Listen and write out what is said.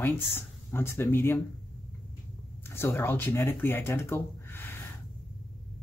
Points onto the medium, so they're all genetically identical.